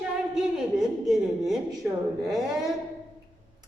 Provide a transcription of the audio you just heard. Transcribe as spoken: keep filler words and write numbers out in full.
Gelelim, gelelim şöyle.